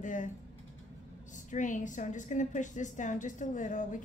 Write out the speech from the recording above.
The string, so I'm just going to push this down just a little. We